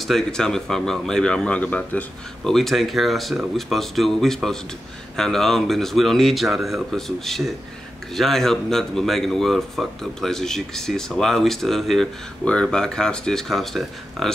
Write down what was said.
Mistaken, tell me if I'm wrong. Maybe I'm wrong about this. But we taking care of ourselves. We supposed to do what we supposed to do. Handle our own business. We don't need y'all to help us with shit. Cause y'all ain't helping nothing but making the world a fucked up place, as you can see. So why are we still here worried about cops this, cops that? I